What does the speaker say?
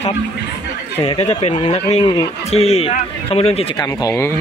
ครับ ส่วนใหญ่ก็จะเป็นนักวิ่งที่เข้ามาร่วมกิจกรรมของ